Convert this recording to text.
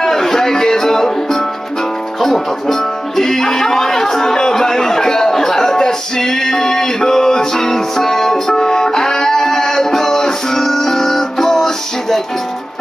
だけど。嘉門タツオ。いつの間にか私の人生あと少しだけ。